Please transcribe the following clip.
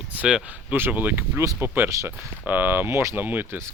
Це дуже великий плюс. По-перше, можна мити.